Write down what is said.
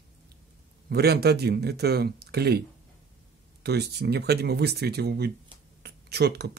Вариант 1 – это клей. То есть необходимо выставить его будет четко.